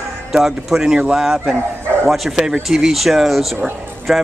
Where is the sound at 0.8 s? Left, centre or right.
Centre.